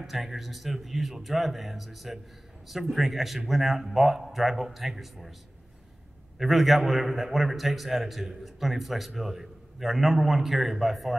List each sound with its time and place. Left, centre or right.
0.0 s a man's voice: centre
6.3 s a man's voice: centre